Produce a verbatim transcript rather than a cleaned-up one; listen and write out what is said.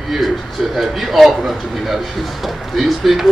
Years. He said, have ye offered unto me? Now these, these people.